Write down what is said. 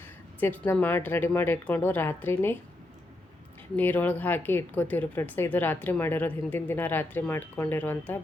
ಚಿಪ್ಸ್ನ ಮಾಡಿ ರೆಡಿ ಮಾಡಿ ಇಟ್ಕೊಂಡು ರಾತ್ರಿನೇ ನೀರೊಳಗೆ ಹಾಕಿ ಇಟ್ಕೋತೀವಿ ರೀ ಫ್ರೆಂಡ್ಸ್. ಇದು ರಾತ್ರಿ ಮಾಡಿರೋದು, ಹಿಂದಿನ ದಿನ ರಾತ್ರಿ ಮಾಡ್ಕೊಂಡಿರುವಂಥ.